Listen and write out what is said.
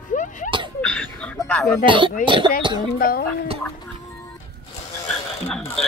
Kuv dag kuv ib sab kuv ntau.